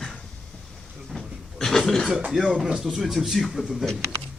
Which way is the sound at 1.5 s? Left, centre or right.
Centre.